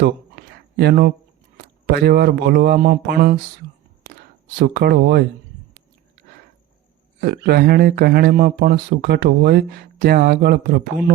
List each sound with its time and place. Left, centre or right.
0.0 s a sound: right
1.5 s speech: right
4.6 s speech: right
7.2 s speech: right